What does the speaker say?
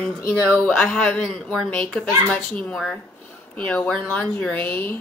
You know, I haven't worn makeup as much anymore. You know, wearing lingerie.